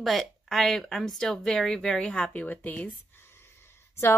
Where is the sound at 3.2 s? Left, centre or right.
Left.